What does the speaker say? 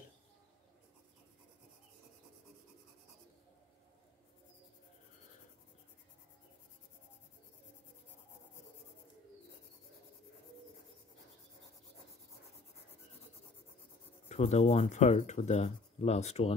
To the one part, to the last one.